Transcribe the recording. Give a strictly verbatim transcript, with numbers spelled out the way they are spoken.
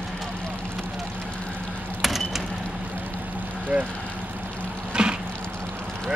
Okay.